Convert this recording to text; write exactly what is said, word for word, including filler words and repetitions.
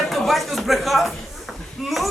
То батько збрехав? Ну,